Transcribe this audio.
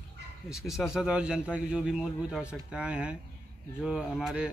इसके साथ साथ और जनता की जो भी मूलभूत आवश्यकताएं हैं, जो हमारे।